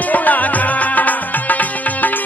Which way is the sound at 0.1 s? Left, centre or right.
Left.